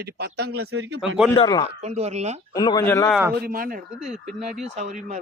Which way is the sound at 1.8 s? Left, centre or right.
Right.